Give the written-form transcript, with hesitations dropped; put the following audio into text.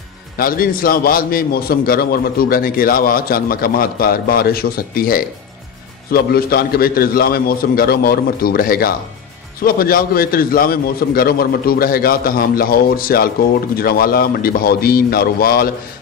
नाज़रीन, इस्लामाबाद में मौसम गर्म और मरतूब रहने के अलावा चंद मकामात पर बारिश हो सकती है। सूबा बलूचिस्तान के बेहतर अज़ला में मौसम गर्म और मरतूब रहेगा। सूबा पंजाब के बेहतर अज़ला में मौसम गर्म और मरतूब रहेगा। ताहम लाहौर, सियालकोट, गुजरांवाला, मंडी बहाउद्दीन, नारोवाल,